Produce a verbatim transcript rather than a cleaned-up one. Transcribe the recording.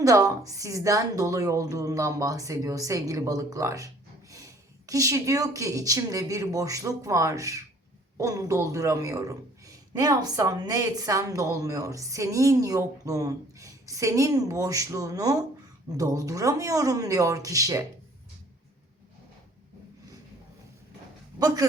Da sizden dolayı olduğundan bahsediyor sevgili balıklar. Kişi diyor ki içimde bir boşluk var, onu dolduramıyorum. Ne yapsam ne etsem dolmuyor. Senin yokluğun, senin boşluğunu dolduramıyorum diyor kişi. Bakın.